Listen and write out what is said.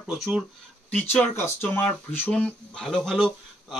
প্রচুর teacher customer, ভীষণ ভালো ভালো।